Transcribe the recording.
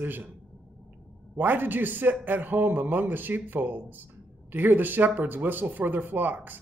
Why did you sit at home among the sheepfolds to hear the shepherds whistle for their flocks?